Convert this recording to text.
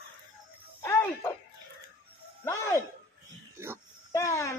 8, 9, 10.